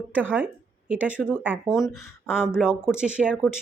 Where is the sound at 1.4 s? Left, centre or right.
Centre.